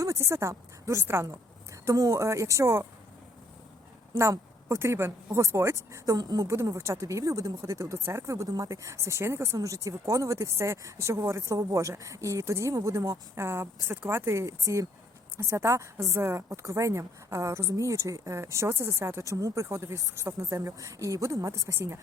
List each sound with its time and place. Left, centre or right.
0.0 s a woman's voice: right
4.1 s a woman's voice: right
6.1 s speech: right
6.5 s a woman's voice: right